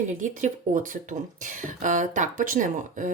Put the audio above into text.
оцету. Так, почнемо.